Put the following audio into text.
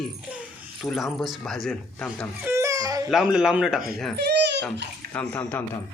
तू लांब बस, भाजल. थांब थांब, लांबलं लांबनं टाकायचं. हां, थांब थांब थांब थांब थांब.